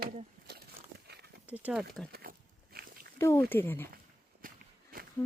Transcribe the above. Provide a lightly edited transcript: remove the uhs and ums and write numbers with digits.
จะจอดก่อน ดูทีเนี่ย